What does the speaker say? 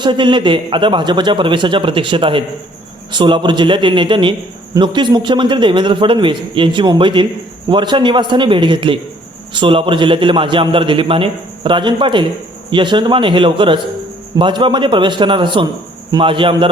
पक्षातील नेते आता भाजपच्या प्रवेशाच्या प्रतीक्षेत आहेत. सोलापूर जिल्ह्यातील नेत्यांनी नुकतीच मुख्यमंत्री देवेंद्र फडणवीस यांची मुंबईतील वर्षा निवासस्थानी भेट घेतली. सोलापूर जिल्ह्यातील माजी आमदार दिलीप माने, राजन पाटील, यशवंत माने हे लवकरच भाजपामध्ये प्रवेश करणार असून माजी आमदार.